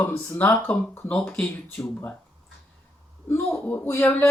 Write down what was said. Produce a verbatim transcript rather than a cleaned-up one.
Знаком кнопки Ютуба. Ну, уявляєте,